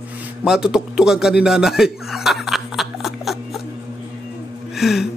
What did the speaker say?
Matutuktukan ka ni nanay.